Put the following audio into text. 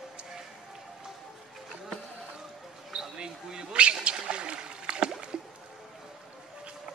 អត់លេងអង្គុយវើ។